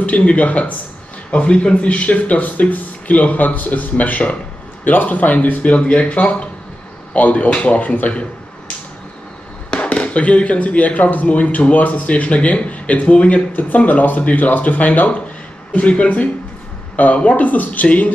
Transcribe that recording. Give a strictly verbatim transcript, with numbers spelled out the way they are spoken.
fifteen gigahertz. A frequency shift of six kilohertz is measured. You're asked to find the speed of the aircraft. All the four options are here. So here you can see the aircraft is moving towards the station again. It's moving at, at some velocity, which you're asked to find out. Frequency. Uh, what is this change?